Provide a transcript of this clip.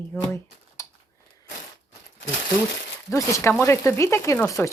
Ой. І тут. Дусечка, може, й тобі такий носочок?